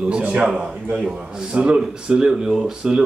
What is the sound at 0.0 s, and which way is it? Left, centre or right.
A man's voice, right.